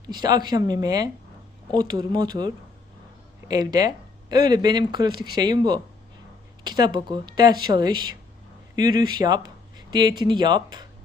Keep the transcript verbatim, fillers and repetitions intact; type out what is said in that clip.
İşte akşam yemeğe otur motur evde. Öyle benim klasik şeyim bu. Kitap oku, ders çalış, yürüyüş yap, diyetini yap.